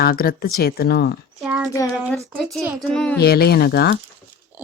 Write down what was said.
జాగ్రత్త చేతును. జాగ్రత్త చేతును. ఏలయనగా.